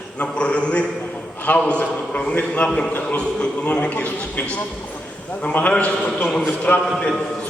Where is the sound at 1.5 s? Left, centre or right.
Left.